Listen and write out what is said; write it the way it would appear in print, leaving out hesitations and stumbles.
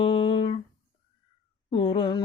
ഉറങ്ങും.